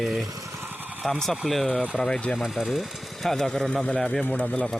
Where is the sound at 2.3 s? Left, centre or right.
Centre.